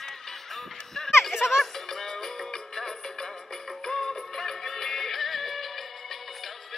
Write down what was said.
Sabo.